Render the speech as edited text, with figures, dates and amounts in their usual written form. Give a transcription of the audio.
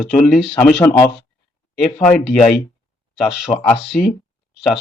40, summation of FIDI 480।